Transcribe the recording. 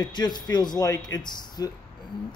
It just feels like it's